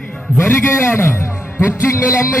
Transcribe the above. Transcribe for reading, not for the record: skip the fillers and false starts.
വരികയാണ്. പുറ്റിങ്ങൽ അമ്മ.